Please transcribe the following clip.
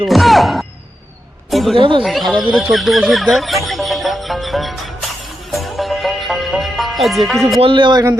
বছর। কত দেখেছো? সাদা দিলে 14 বছর দেয়। আর যে কিছু বললে আবার এখান।